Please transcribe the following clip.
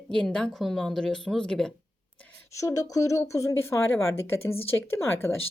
Yeniden konumlandırıyorsunuz gibi. Şurada kuyruğu upuzun bir fare var. Dikkatinizi çekti mi arkadaşlar?